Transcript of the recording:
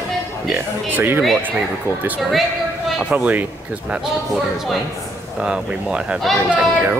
Yeah, so you can watch me record this one. I probably, because Matt's recording as well, we might have everything taken care of.